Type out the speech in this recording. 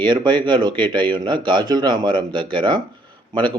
Near బైగా locate అయి ఉన్న గాజుల రామారం దగ్గర మనకు.